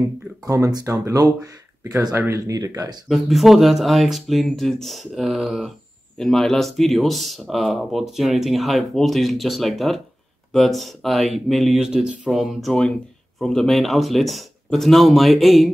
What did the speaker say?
Comments down below, because I really need it, guys. But before that, I explained it in my last videos about generating high voltage just like that, but I mainly used it from drawing from the main outlet. But now my aim